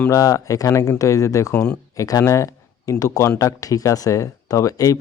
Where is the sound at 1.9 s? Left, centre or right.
Left.